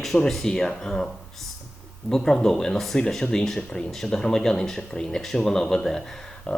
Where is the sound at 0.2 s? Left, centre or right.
Centre.